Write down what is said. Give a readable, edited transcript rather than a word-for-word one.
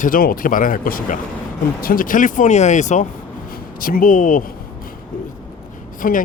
재정을 어떻게 마련할 것인가? 그럼 현재 캘리포니아에서 진보 성향.